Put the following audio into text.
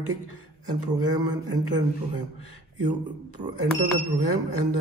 And program and enter and program. You enter the program and